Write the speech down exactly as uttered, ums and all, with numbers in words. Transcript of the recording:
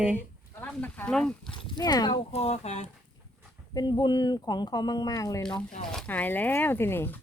ลั่นนะคะ น้องเนี่ย เกาคอค่ะ เป็นบุญของเขามาก ๆ เลยเนาะหายแล้วทีนี้